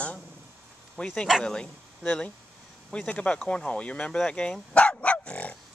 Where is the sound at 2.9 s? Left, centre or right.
Left.